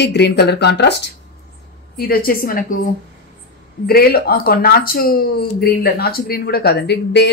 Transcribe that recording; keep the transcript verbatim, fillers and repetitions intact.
Green colour contrast. ఇది వచ్చేసి మనకు గ్రేలో నాచు గ్రీన్, నాచు గ్రీన్ కూడా కాదండి, డే.